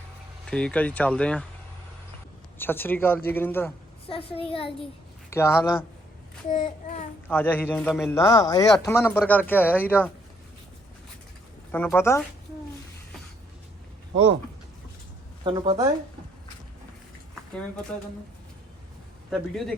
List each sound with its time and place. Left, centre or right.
0.4 s speech: centre
2.6 s a man's voice: centre
4.0 s a child's voice: centre
6.5 s child singing: left
7.3 s a man's voice: centre
11.7 s a man's voice: centre
15.4 s speech: centre
19.3 s speech: centre